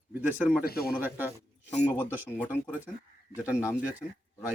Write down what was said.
বিদেশের মাটিতে ওনারা একটা সংঘবদ্ধ সংগঠন করেছেন, যেটার নাম দিয়েছেন।